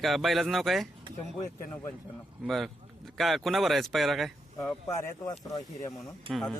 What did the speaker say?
का बैलाचं नाव काय? शंभू 9195. बरं, का कुणा आहे पायरा काय? पाऱ्यात वासरा हिऱ्या म्हणून.